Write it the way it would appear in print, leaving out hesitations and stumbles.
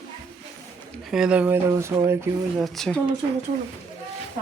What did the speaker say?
এই দেখো, এই দেখো, সবাই কীভাবে যাচ্ছে। চলো চলো চলো।